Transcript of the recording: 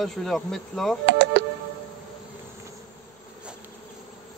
Je vais la remettre là.